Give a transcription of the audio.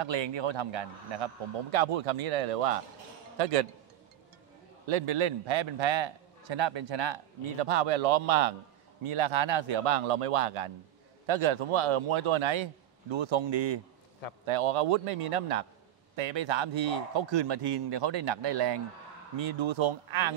นักเลงที่เขาทำกันนะครับผมกล้าพูดคำนี้ได้เลยว่า ถ้าเกิด เล่นเป็นเล่น แพ้เป็นแพ้ ชนะเป็นชนะ มีสภาพแวดล้อมบ้าง มีราคาหน้าเสือบ้างเราไม่ว่ากัน ถ้าเกิดสมมติว่ามวยตัวไหนดูทรงดี ครับ แต่ออกอาวุธไม่มีน้ำหนัก เตะไป3 ทีเขาคืนมาทีนึงเดี๋ยวเขาได้หนักได้แรง มีดูทรงอ้าง